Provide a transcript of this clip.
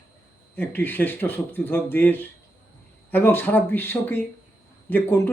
একটি শ্রেষ্ঠ শক্তিধর দেশ এবং সারা বিশ্বকে যে।